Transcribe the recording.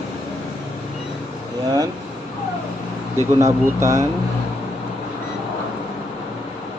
Ayan. Hindi ko naabutan.